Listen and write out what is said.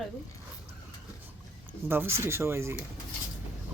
বাবুশ্রী সবাই জিগা।